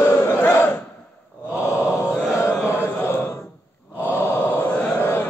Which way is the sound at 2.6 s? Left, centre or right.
Left.